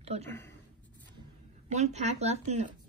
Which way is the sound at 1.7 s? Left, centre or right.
Right.